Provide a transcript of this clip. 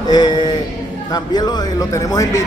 También lo tenemos invitado.